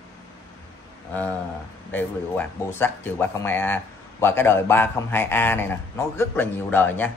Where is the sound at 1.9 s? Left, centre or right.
Centre.